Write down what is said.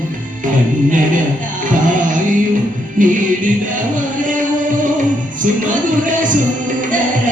ಕನ್ನಡ ತಾಯಿಯು ನೀಡಿದ ವರವೋ ಸುಮಧುರ ಸುಂದರ.